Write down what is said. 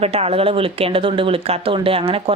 ആളുകളെ വിളിക്കേണ്ടതുണ്ട്, വിളിക്കാത്തതുണ്ട്. അങ്ങനെ.